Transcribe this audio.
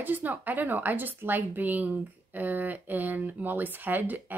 I don't know, I just like being in Molly's head.